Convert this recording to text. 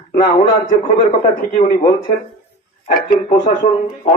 না, ওনার যে ক্ষোভের কথা ঠিকই উনি বলছেন। একজন প্রশাসন।